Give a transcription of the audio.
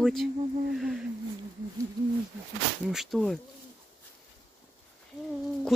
Ну что?